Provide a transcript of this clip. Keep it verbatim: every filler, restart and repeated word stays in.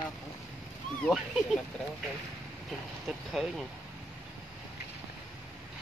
ទឹកឃើញ។